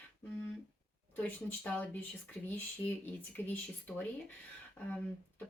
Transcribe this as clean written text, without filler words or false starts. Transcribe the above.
Точно читала більш яскравіші і цікавіші історії.